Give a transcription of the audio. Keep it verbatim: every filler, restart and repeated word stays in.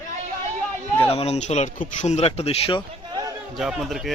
গ্রামের অঞ্চলের খুব সুন্দর একটা দৃশ্য যা আপনাদেরকে।